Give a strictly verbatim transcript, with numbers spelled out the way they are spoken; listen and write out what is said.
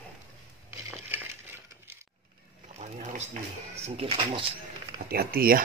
Kapalnya harus disingkirkan bos, hati-hati ya.